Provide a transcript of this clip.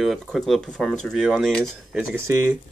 Do a quick little performance review on these. As you can see,